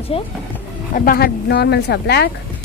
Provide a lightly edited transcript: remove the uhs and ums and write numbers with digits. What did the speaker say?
और बाहर नॉर्मल सा ब्लैक।